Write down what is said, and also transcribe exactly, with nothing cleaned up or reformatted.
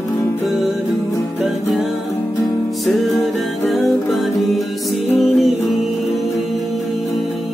Penuh tanya, sedang apa di sini?